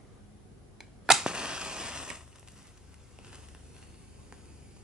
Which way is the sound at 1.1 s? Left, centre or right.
Centre.